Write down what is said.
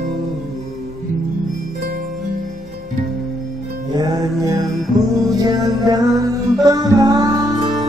Nyanyian pujian dan.